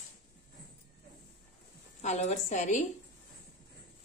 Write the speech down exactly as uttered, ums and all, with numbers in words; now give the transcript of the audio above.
All over sari.